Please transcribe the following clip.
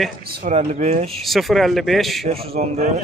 055 055 514.